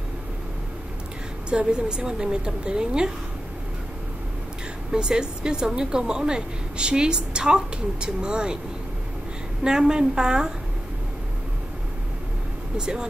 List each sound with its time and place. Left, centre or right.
1.5 s a woman's voice: centre
4.9 s a woman's voice: centre
9.6 s a woman's voice: centre
12.7 s a woman's voice: centre